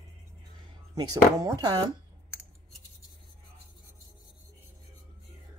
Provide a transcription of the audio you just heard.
Mix it one more time.